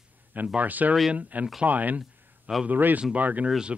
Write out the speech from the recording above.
and Barsarian and Klein of the Raisin Bargainers of